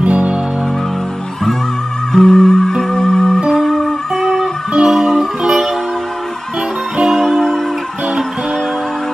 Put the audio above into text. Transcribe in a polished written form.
(no speech)